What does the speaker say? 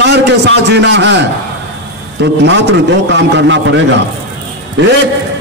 के साथ जीना है तो मात्र दो काम करना पड़ेगा। एक,